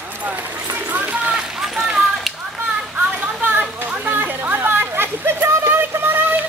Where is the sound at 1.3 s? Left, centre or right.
Centre.